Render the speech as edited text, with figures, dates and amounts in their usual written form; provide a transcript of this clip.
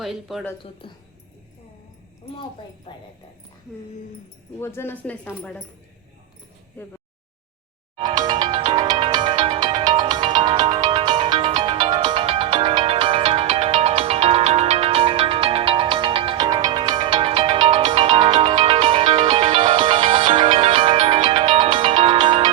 Mobile पडत होत. Mobile पडत होता. वजनच नाही सांभाळत. हे बघ.